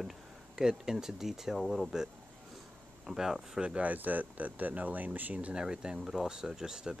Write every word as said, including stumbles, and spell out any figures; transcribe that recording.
Get into detail a little bit about for the guys that, that, that know lane machines and everything, but also just to